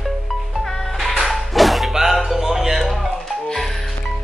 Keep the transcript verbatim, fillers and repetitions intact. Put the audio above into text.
Mau di pangku maunya.